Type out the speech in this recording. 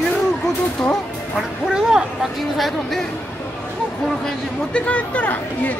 いうことと、あれ、これはパッキングされとんで、もうこの感じで持って帰ったら家で。